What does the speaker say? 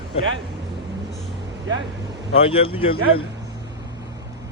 Gel. Gel. Ha geldi geldi geldi.